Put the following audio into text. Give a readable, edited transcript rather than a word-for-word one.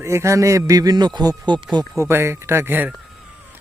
এখানে বিভিন্ন খোপ খোপ খোপ খোপ একটা ঘের।